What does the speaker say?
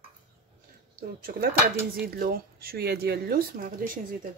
الشوكولات غادي نزيد له شوية ديال اللوز، ما غاديش نزيد.